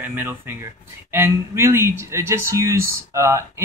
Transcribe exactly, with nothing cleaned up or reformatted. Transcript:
And middle finger. And really just use uh,